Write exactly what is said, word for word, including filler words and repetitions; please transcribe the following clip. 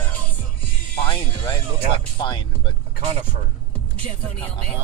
Pine, right? Looks Yeah. like a pine, but A conifer. Jeff O'Neill. Uh-huh.